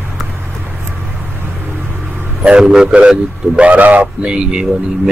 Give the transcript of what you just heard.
और वो करा जी दोबारा आपने ये वाली।